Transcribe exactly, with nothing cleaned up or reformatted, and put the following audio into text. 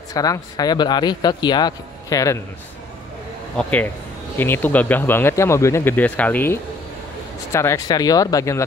Sekarang saya beralih ke Kia Carens. Oke, ini tuh gagah banget ya, mobilnya gede sekali. Secara eksterior bagian belakang.